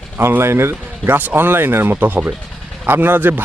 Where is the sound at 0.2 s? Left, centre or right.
Right.